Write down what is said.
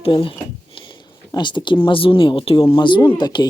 Пили. Ось такі мазуни. От його мазун такий.